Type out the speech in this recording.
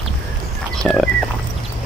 Ah ouais.